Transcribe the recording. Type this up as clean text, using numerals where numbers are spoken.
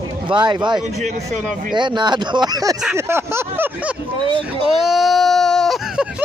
Vai, vai. Um dinheiro seu na vida. É nada. Oh!